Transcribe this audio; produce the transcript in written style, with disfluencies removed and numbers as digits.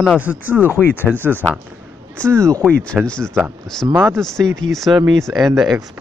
那是智慧城市展，智慧城市展，Smart City Summit and Expo。